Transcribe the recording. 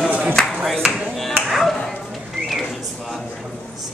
Crazy and.